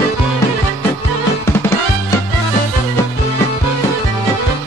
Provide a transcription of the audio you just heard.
(no speech)